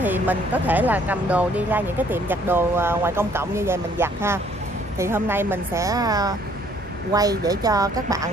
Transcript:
Thì mình có thể là cầm đồ đi ra những cái tiệm giặt đồ ngoài công cộng như vậy mình giặt ha. Thì hôm nay mình sẽ quay để cho các bạn.